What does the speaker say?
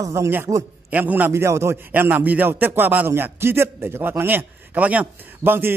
Dòng nhạc luôn. Em không làm video thôi, em làm video test qua ba dòng nhạc chi tiết để cho các bác lắng nghe các bác nhá. Vâng thì.